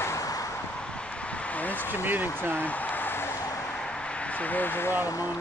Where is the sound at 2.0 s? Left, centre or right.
Right.